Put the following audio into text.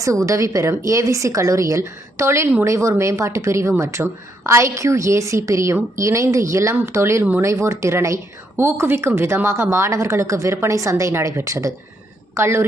உதவி பெறும் ஏவிசி கல்லூரியில் தொழில் முனைவோர் மேம்பாட்டு பிரிவு மற்றும் ஐக்யூஏசி பிரிவும் இணைந்து இளம் தொழில் முனைவோர் திறனை ஊக்குவிக்கும் விதமாக மாணவர்களுக்கு விற்பனை சந்தை நடைபெற்றது. கல்லூரி.